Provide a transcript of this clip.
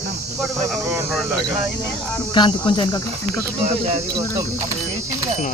అనుభవం ఉన్నోళ్ళలాగా. క్రాంతి, కొంచెం వెనకకు, వెనకకు, వెనకకు.